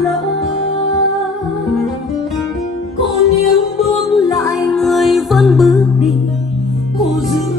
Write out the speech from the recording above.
Lỡ. Cô niềm bước lại người vẫn bước đi, cô giữ.